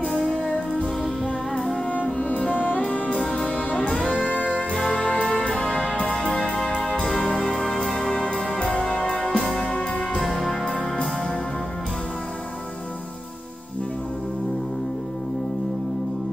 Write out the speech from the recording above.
ยนไป